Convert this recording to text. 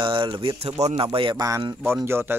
របៀបធ្វើបុណ្យដើម្បីឲ្យបានបុណ្យយកទៅ។